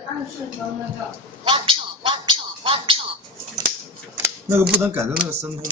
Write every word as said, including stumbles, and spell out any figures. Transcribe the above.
按顺丰那个。 One two one two one two。那个不能改成那个申通。